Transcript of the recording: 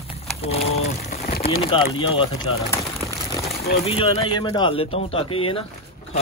तो ये निकाल दिया हुआ था चारा। तो अभी जो है ना ये मैं डाल देता हूँ ताकि ये ना।